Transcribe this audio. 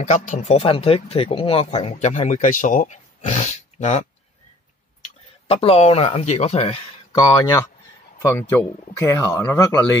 Cách thành phố Phan Thiết thì cũng khoảng 120 cây số. Đó. Tắp lô nè, anh chị có thể coi nha. Phần trụ khe hở nó rất là liền.